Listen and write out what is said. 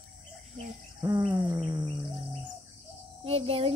మీరు దేవుని.